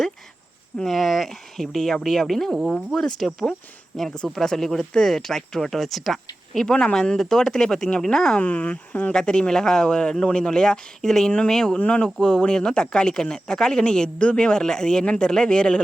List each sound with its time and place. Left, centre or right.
0.9 s speech: centre
6.7 s speech: left
7.2 s speech: centre
8.4 s speech: left
9.1 s speech: left